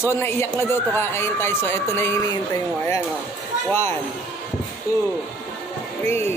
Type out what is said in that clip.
So, naiyak na daw ito kakahintay. So, ito na yung hinihintay mo. Ayan, oh. 1, 2, 3.